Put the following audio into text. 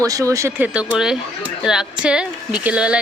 বসে বসে থেতো করে রাখছে বিকেলবেলা।